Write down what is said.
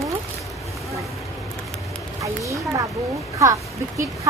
आई बाबू खा, बिस्किट खा.